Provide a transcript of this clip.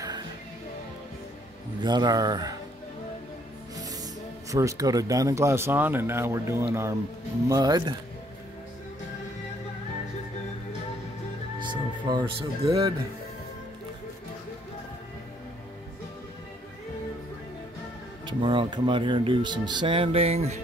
We got our first coat of Dynaglass on, and now we're doing our mud. So far, so good. Tomorrow I'll come out here and do some sanding.